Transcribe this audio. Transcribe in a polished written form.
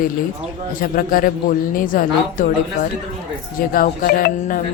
दिली. अशा प्रकारे बोलणी झाली थोडीफार, जे गावकऱ्यांना.